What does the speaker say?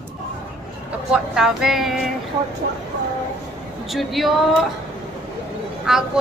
Ka pawt ta ve. Zudio a.